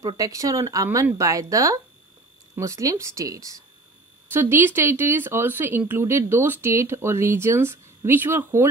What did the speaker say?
Protection on Aman by the Muslim states. So these territories also included those states or regions which were held